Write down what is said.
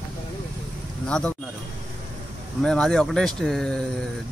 నాతో ఉన్నారు. మేము అది ఒకటే.